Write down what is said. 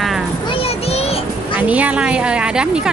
อันนี้อะไรเอ่ยอ่ะด้านนี้ก่อน